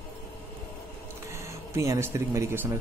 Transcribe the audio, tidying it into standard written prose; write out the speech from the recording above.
Pre anaesthetic মেডিকেশনের।